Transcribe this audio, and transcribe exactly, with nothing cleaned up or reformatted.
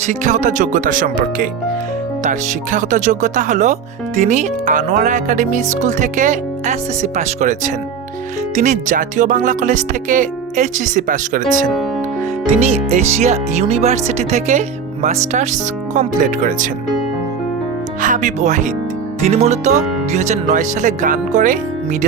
শিক্ষাগত যোগ্যতা সম্পর্কে। তার শিক্ষাগত যোগ্যতা হলো, তিনি আনোয়ারা একাডেমি স্কুল থেকে এসএসসি পাশ করেছেন। তিনি জাতীয় বাংলা কলেজ থেকে এইচএসসি পাশ করেছেন। তিনি এশিয়া ইউনিভার্সিটি থেকে মাস্টার্স কমপ্লিট করেছেন। হাবিব ওয়াহিদ, তিনি মূলত দুই হাজার নয় সালে গান করে মিডিয়া।